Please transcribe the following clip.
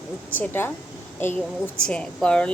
উচ্ছেটা, এই উচ্ছে করলা।